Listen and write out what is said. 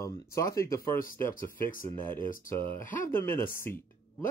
So I think the first step to fixing that is to have them in a seat.